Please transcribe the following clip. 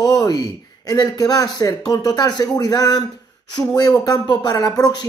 Hoy, en el que va a ser con total seguridad su nuevo campo para la próxima.